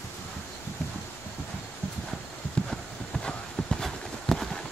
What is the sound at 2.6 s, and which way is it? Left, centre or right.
Clip-clop, centre.